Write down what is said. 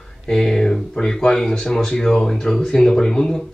Por el cual nos hemos ido introduciendo por el mundo.